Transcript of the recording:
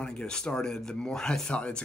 And get it started, the more I thought it's